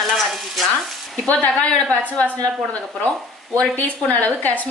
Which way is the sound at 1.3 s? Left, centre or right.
Left.